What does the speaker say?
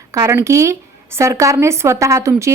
कारण की सरकारने स्वतः तुमची.